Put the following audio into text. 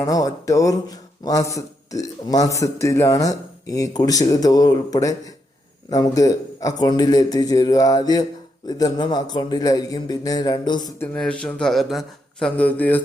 October മാസത്തിലാണ് ഈ കുടിശ്ശിക തുക ഉൾപ്പെടെ നമുക്ക് അക്കൗണ്ടിൽ എത്തിച്ചേരുക. ആദ്യ വിതരണം അക്കൗണ്ടിലായിരിക്കും. പിന്നെ 2 ദിവസത്തിന് ശേഷം സഹകരണ സംഘ.